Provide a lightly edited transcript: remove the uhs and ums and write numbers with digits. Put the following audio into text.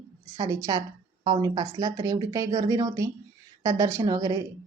4:30 4:45ला, तर एवढी काही गर्दी नव्हती. तर दर्शन वगैरे.